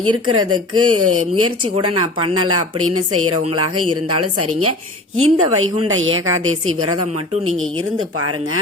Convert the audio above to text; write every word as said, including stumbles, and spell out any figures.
இருக்கிறதுக்கு முயற்சி கூட நான் பண்ணல அப்படின்னு செய்யறவங்களாக இருந்தாலும் சரிங்க, இந்த வைகுண்ட ஏகாதசி விரதம் மட்டும் நீங்க இருந்து பாருங்க.